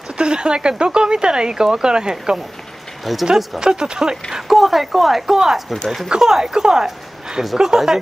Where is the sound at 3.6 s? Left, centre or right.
Right.